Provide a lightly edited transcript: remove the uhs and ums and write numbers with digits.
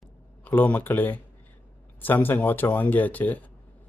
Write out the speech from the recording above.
Hello மக்களே, Samsung வாட்சை வாங்கியாச்சு.